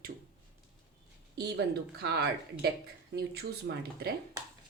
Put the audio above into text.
2. ಈ ಒಂದು card deck ನೀವು ಚೂಸ್ ಮಾಡಿದರೆ.